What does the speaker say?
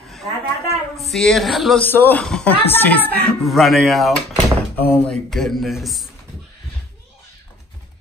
Cierra los ojos. She's running out. Oh my goodness.